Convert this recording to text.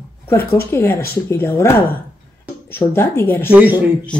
Qualcosa che gh'era su che lavorava. Soldati che gh'era su, sì, sì,